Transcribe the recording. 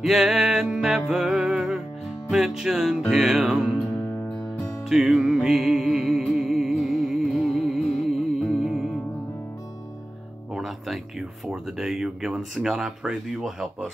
Yet never mentioned him to me. Lord, I thank you for the day you've given us. And God, I pray that you will help us.